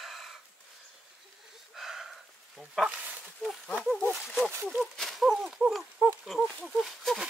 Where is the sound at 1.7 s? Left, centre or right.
Centre.